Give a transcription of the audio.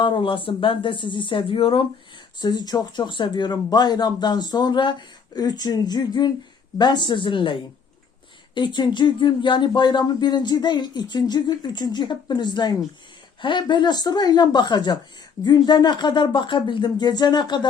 Olasın. Ben de sizi seviyorum. Sizi çok çok seviyorum. Bayramdan sonra üçüncü gün ben sizinleyim. İkinci gün yani bayramı birinci değil, ikinci gün, üçüncü hepinizleyim. He böyle sırayla bakacağım. Günde ne kadar bakabildim, gece ne kadar.